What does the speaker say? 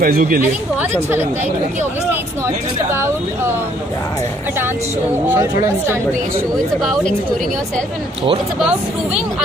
Faizu के लिए? I think बहुत अच्छा लगता है क्योंकि obviously it's not just about a dance show or a stunt based show. It's about exploring yourself and it's about proving.